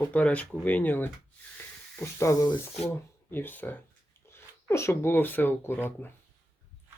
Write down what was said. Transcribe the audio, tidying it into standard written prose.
Поперечку вийняли, поставили скло і все. Ну, щоб було все акуратно.